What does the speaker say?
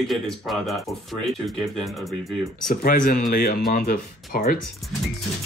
Get this product for free to give them a review. Surprisingly amount of parts.